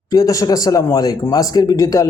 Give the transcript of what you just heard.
প্রিয় দর্শক, আসসালামু আলাইকুম। আজকের ভিডিওতে।